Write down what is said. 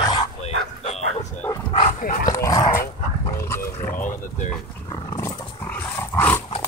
Place, and all of a sudden rolls over all in the dirt.